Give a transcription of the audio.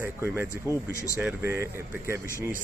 con i mezzi pubblici, serve perché è vicinissimo.